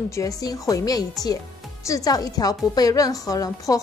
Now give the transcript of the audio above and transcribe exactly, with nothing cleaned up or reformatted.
决心毁灭一切，制造一条不被任何人破。